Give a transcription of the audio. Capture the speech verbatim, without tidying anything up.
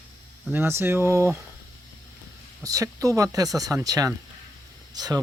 안녕하세요. 색도밭에서 산채한.